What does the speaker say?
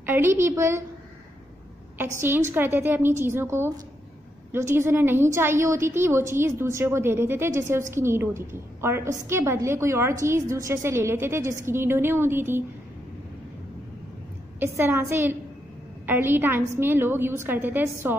Early people exchange करते थे अपनी चीज़ों को, जो चीज़ उन्हें नहीं चाहिए होती थी वो चीज़ दूसरे को दे देते थे जिसे उसकी नीड होती थी, और उसके बदले कोई और चीज़ दूसरे से ले लेते थे जिसकी नीड उन्हें होती थी। इस तरह से अर्ली टाइम्स में लोग यूज़ करते थे।